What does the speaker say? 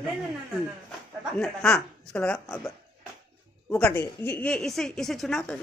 हाँ, इसको लगा, अब वो कर दे। ये इसे चुना तो।